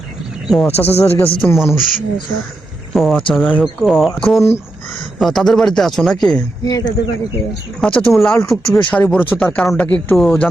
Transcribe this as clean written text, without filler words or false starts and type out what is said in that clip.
ও, চাচা চাচির কাছে তুমি মানুষ। হ্যাঁ সব। ও আচ্ছা, যাই হোক, এখন তাদের বাড়িতে আছো নাকি? হ্যাঁ, তাদের বাড়িতে আছি। আচ্ছা, তুমি লাল টুকটুকে শাড়ি পরেছো, তার কারণটা কি একটু?